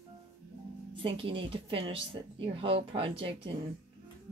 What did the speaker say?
think you need to finish your whole project in.